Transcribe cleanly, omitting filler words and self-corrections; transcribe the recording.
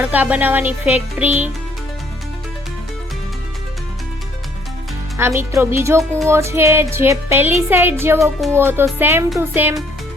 મણકા બનાવવાની ફેક્ટરી. આ મિત્રો બીજો કૂવો છે, જે પહેલી સાઈડ જેવો કૂવો હતો, same to same.